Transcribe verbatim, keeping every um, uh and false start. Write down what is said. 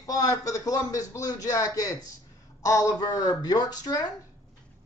Five for the Columbus Blue Jackets, Oliver Bjorkstrand.